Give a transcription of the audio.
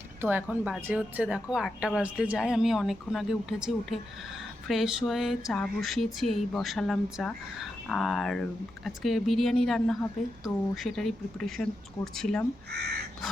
তো এখন বাজে হচ্ছে দেখো 8টা বাজতে যায়। আমি অনেকক্ষণ আগে উঠেছি, উঠে ফ্রেশ হয়ে চা বসিয়েছি, এই বসালাম চা। আর আজকে বিরিয়ানি রান্না হবে, তো সেটারই প্রিপারেশন করছিলাম। তো।